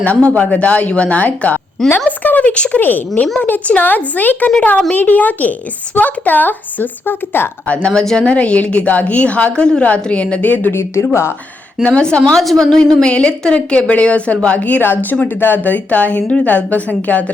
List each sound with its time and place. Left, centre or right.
0.0 s a woman's voice: left
2.8 s a woman's voice: left
7.9 s speech: centre
8.3 s a woman's voice: left
10.4 s a woman's voice: left
10.7 s speech: left
11.8 s a woman's voice: left
15.4 s a woman's voice: left